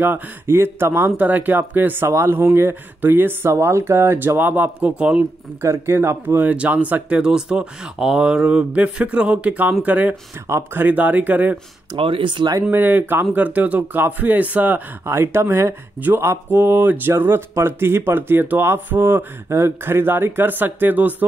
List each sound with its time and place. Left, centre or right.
0.0 s speech: right
2.0 s speech: right
4.8 s speech: centre
5.6 s speech: right
12.7 s speech: right
15.0 s speech: right